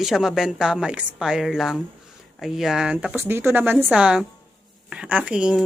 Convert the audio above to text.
Siya mabenta, ma-expire lang. Ayan. Tapos dito naman sa aking